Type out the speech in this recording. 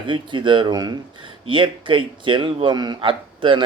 மகிழ்ச்சி தரும் இயற்கைச் செல்வம் அத்தனை.